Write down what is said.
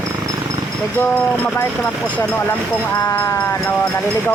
Medyo mabait naman po siya, no? Alam kong naliligaw.